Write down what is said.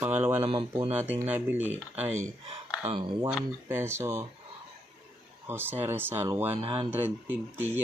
Pangalawa naman po nating nabili ay ang 1 peso Jose Rizal 150.